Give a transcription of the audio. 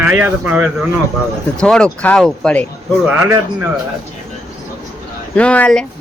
આયા તો પણ હવે તો ન ભાવે. તો થોડુંક ખાવું પડે. થોડું હાલે જ ને. નો હાલે.